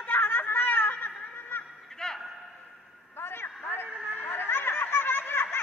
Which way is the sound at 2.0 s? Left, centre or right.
Centre.